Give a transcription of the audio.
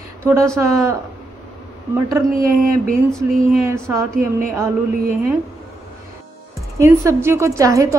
थोड़ा सा मटर लिए हैं, बीन्स ली हैं, साथ ही हमने आलू लिए हैं। इन सब्जियों को चाहे तो